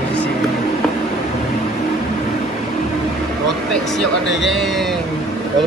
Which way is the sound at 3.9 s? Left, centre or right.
Centre.